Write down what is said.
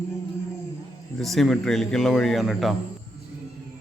ഇത് സിമിട്രിയിലേക്കുള്ള വഴിയാണ് കേട്ടോ.